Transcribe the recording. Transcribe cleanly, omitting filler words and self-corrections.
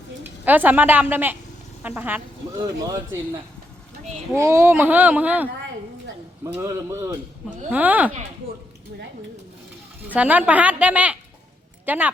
เออ สันมาดำเด้อแม่ วันพฤหัส มื้ออื่นบ่วันศีลน่ะ โอ้ มื้อเฮ้อ มื้อเฮ้อ มื้อเฮ้อหรือมื้ออื่น เฮ้อ สันวันพฤหัสได้แม่ จะนับ